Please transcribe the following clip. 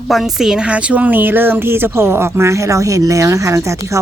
บอนสีนะคะ ช่วงนี้เริ่มที่จะโผล่ออกมาให้เราเห็นแล้วนะคะ หลังจากที่เขา